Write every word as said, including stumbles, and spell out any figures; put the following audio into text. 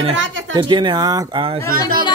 ¿Qué tiene? Ah, ah, sí.